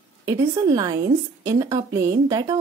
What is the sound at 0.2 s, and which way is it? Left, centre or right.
A woman's voice, centre.